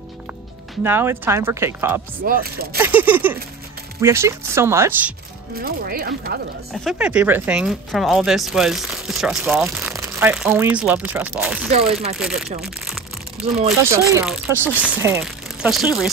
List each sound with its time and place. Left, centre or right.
0.8 s speech: centre
2.2 s speech: right
2.8 s speech: centre
5.6 s speech: right
6.7 s speech: centre
11.9 s speech: centre
12.2 s speech: centre